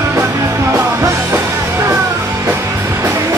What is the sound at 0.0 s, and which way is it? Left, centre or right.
Music, right.